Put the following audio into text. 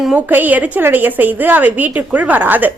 மூக்கை எரிச்சலடைய செய்து அவை வீட்டுக்குள் வராது.